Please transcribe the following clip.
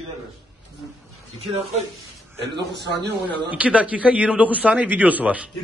2 dakika 59 saniye oynadı. 2 dakika 29 saniye videosu var.